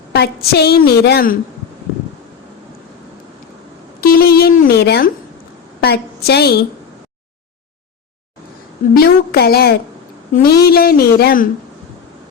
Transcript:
பச்சை நிறம். கிளியின் நிறம் பச்சை. ப்ளூ கலர், நீல நிறம்.